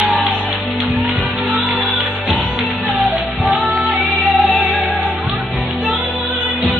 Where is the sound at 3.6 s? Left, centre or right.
Right.